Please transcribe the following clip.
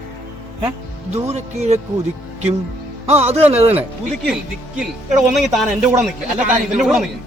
ദൂരെ കിഴക്കുദിക്കും. ആ, അത് തന്നെ, അത് തന്നെ. ഉദിക്കിൽ ദിക്കിൽ. എടാ, ഒന്നെങ്കിൽ താൻ എന്റെ കൂടെ നിൽക്കുക, അല്ല താൻ ഇവന്റെ കൂടെ നിൽക്കുക.